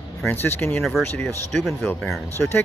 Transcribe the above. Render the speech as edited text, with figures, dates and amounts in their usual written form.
Franciscan University of Steubenville Barons. So take